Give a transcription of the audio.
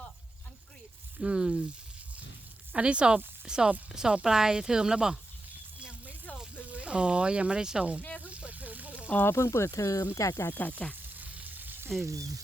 อังกฤษ อืม อันนี้สอบปลายเทอมแล้วบอก ยังไม่สอบเลย อ๋อ ยังไม่ได้สอบ แม่เพิ่งเปิดเทอมพอ อ๋อ เพิ่งเปิดเทอมจ้ะจ้ะจ้ะจ้ะเออ